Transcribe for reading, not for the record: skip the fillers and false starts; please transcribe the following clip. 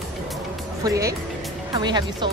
48? How many have you sold?